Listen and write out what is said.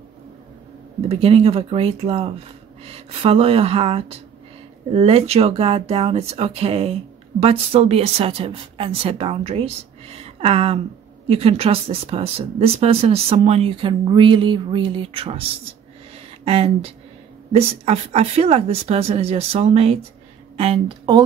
The beginning of a great love. Follow your heart. Let your guard down. It's okay. But still be assertive and set boundaries. You can trust this person. This person is someone you can really, really trust. And this, I feel like this person is your soulmate, and all